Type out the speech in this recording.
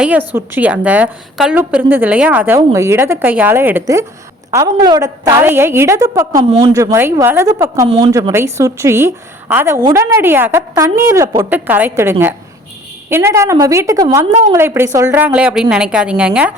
தலையை சுற்றி அந்த கல்லுப்பு இருந்தது இல்லையா, அதை உங்கள் இடது கையால் எடுத்து அவங்களோட தலையை இடது பக்கம் 3 முறை, வலது பக்கம் 3 முறை சுற்றி அதை உடனடியாக தண்ணீரில் போட்டு கரைத்துடுங்க. என்னடா நம்ம வீட்டுக்கு வந்தவங்களை இப்படி சொல்கிறாங்களே அப்படின்னு நினைக்காதீங்க.